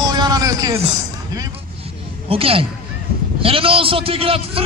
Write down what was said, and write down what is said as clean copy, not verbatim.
Hojarna nu, kids. Okej. Är det någon som tycker att